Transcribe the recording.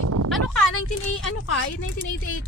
Ano ka? 1988, ano ka? 1988.